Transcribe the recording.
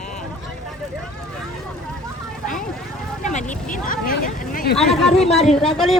เอานี่มันนิบนิด เอานะคะที่มาถึงแล้วก็รีบ